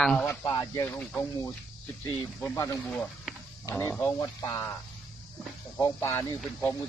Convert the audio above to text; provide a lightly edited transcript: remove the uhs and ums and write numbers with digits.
วัดป่าเจอของหมู่14บนบ้านหนองบัว อันนี้ของวัดป่า ของป่านี่เป็นของหมู่